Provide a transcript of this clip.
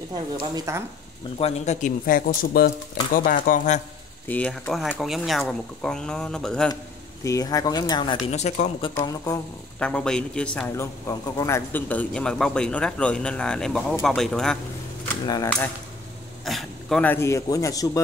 Tiếp theo G38, mình qua những cái kìm phe của Super, em có 3 con ha. Thì có hai con giống nhau và một con nó bự hơn. Thì hai con giống nhau này thì nó sẽ có một cái con nó có trang bao bì nó chưa xài luôn, còn con này cũng tương tự nhưng mà bao bì nó rách rồi nên là em bỏ bao bì rồi ha. Là đây. Con này thì của nhà Super.